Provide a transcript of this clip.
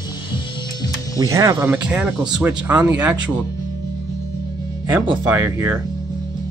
We have a mechanical switch on the actual amplifier here.